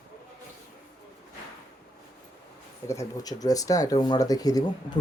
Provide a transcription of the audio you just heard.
এটা থাকবে হচ্ছে ড্রেসটা, এটা ওনারা দেখিয়ে দিব।